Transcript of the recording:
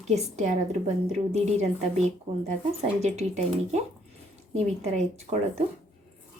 Guest ಯಾರಾದರೂ ಬಂದರು ದಿಢೀರಂತ ಬೇಕು ಅಂದಾಗ ಸಂಜೆ ಟೀ ಟೈಮಿಗೆ ನೀವು ಈ ಥರ ಹೆಚ್ಕೊಳ್ಳೋದು.